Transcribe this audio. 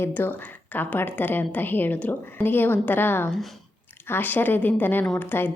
ಎದ್ದು ಕಾಪಾಡ್ತಾರೆ ಅಂತ ಹೇಳಿದ್ರು. ನನಗೆ ಒಂಥರ ಆಶ್ಚರ್ಯದಿಂದನೇ ನೋಡ್ತಾ ಇದ್ದೆ.